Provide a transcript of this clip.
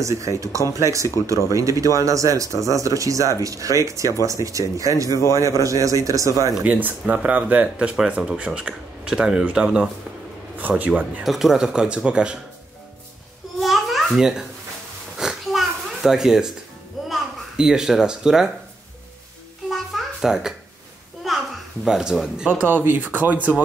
Język hejtu, kompleksy kulturowe, indywidualna zemsta, zazdrość i zawiść, projekcja własnych cieni, chęć wywołania wrażenia zainteresowania. Więc naprawdę też polecam tą książkę. Czytałem ją już dawno, wchodzi ładnie. To która to w końcu? Pokaż. Lewa? Nie. Prawa? Tak jest. Lewa. I jeszcze raz, która? Prawa? Tak. Lewa. Bardzo ładnie. Gotowi w końcu.